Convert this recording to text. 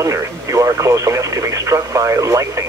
Thunder, you are close enough to be struck by lightning.